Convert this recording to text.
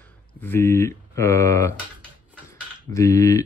The